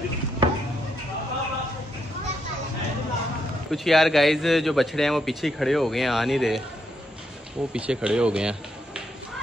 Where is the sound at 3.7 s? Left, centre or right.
Centre.